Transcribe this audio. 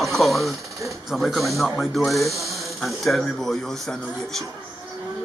A call, somebody come and knock my door there and tell me about your son no get shit.